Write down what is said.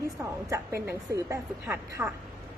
ที่ 2 จะเป็นหนังสือแบบฝึกหัดค่ะ